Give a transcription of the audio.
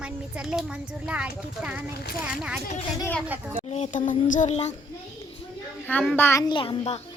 आणि मी चालले मंजूरला आडकित्ता आणायचं आहे. आम्ही आडकित्ता घेऊन येतो. आता मंजूरला आंबा आणले, आंबा.